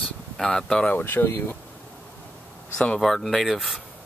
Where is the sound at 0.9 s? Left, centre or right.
Left.